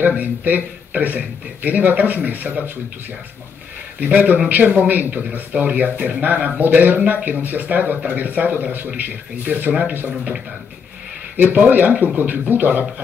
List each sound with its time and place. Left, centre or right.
0.0 s speech: right
4.0 s speech: right
11.3 s speech: right